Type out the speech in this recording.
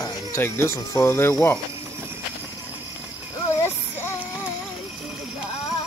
And take this one for a little walk. Listen to the God.